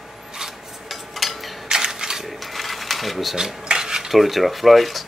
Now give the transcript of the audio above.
Okay, everything tortilla fry.